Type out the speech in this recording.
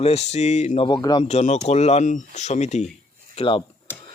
চলে এসেছি নবগ্রাম জনকল্যাণ সমিতি ক্লাব।